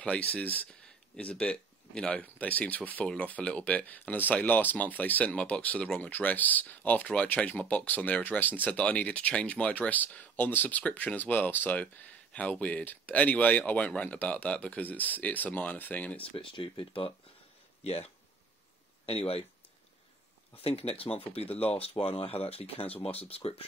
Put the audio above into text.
places is a bit, you know, they seem to have fallen off a little bit. And as I say, last month they sent my box to the wrong address after I changed my box on their address and said that I needed to change my address on the subscription as well. So how weird. But anyway, I won't rant about that because it's a minor thing and it's a bit stupid. But yeah. Anyway, I think next month will be the last one I have actually cancelled my subscription.